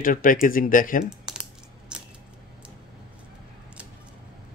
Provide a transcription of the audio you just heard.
এটার প্যাকেজিং দেখেন।